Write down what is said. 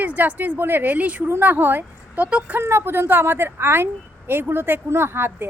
Justice বলে rally শুরু না হয়, ততক্ষণ না পর্যন্ত আমাদের আইন এইগুলোতে কোনো হাত দেয়।